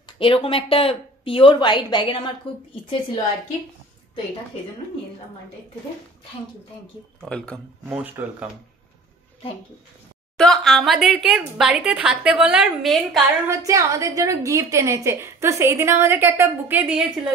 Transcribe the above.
এরকম একটা pure white ব্যাগের আমার খুব ইচ্ছে ছিল আর কি, তো এটা সেই জন্য নিয়ে নিলাম মানটাই থেকে। Thank you, thank you. Welcome, most welcome. Thank you. তো আমাদেরকে বাড়িতে থাকতে বলার মেন কারণ হচ্ছে আমাদের জন্য গিফট এনেছে। তো সেই দিন আমাদেরকে একটা বুকে দিয়েছিল।